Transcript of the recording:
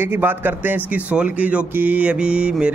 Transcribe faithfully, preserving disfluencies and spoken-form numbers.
की बात करते हैं इसकी सोल की, जो कि अभी मेरे।